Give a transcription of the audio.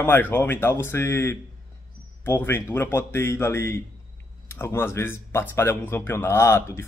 Mais jovem e tal, você porventura pode ter ido ali algumas vezes participar de algum campeonato de